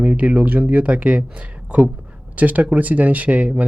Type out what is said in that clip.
ফ্যামিলির লোকজন দিয়েও তাকে খুব চেষ্টা করেছি জানি সে মানে।